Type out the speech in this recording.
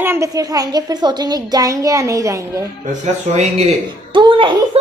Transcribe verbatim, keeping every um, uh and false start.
हम बिस्किट खाएंगे, फिर सोचेंगे जाएंगे या नहीं जाएंगे। उसका सोएंगे। तू नहीं।